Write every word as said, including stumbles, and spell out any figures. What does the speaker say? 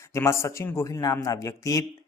જેમાં સચિન ગોહિલ નામના વ્યક્તિ.